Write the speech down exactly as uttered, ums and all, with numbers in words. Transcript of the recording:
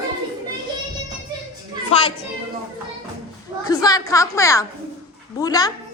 Fight. Kızlar kalkmayan. Buğlem.